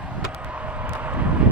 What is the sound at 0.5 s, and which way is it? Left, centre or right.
Vehicle, right.